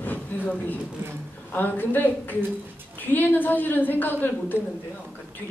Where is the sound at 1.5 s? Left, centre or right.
Left.